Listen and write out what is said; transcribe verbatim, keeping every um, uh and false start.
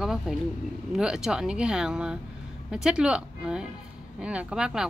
Các bác phải lựa chọn những cái hàng mà nó chất lượng. Đấy. Nên là các bác nào.